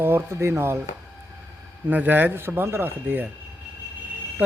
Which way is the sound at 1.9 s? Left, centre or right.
Right.